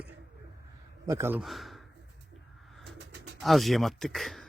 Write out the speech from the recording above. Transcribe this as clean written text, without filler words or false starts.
Bakalım. Az yem attık.